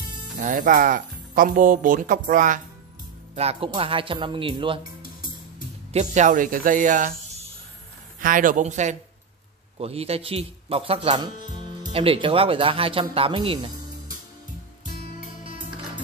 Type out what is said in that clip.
Đấy, và combo 4 cọc loa là cũng là 250.000 luôn. Tiếp theo thì cái dây hai đầu bông sen của Hitachi bọc sắc rắn, em để cho các bác với giá 280.000 này.